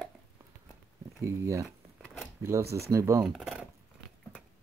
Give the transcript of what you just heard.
He loves his new bone.